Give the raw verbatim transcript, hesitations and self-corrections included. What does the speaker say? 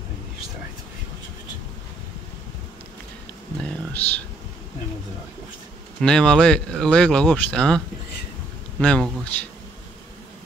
Vidi šta je to bilo, čovječe. Ne može. Nema dragi uopšte. Nema le, legla uopšte, a? Nemoguće.